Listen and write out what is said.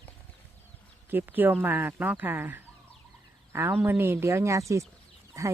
เก็บเกี่ยวหมากเนาะค่ะ เอามื้อนี้เดี๋ยวย่าสิ